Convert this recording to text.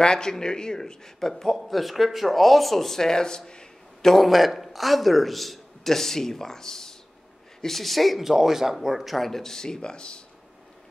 Scratching their ears. But the scripture also says, don't let others deceive us. You see, Satan's always at work trying to deceive us.